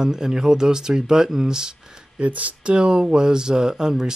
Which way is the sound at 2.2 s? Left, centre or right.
Right.